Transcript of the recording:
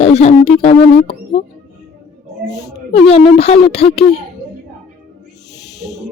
শান্তি কামনা করো, ও যেন ভালো থাকে।